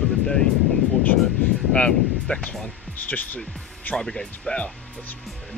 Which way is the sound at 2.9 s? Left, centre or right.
Left.